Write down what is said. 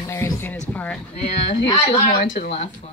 Larry's doing his part. Yeah, she was more into the last one.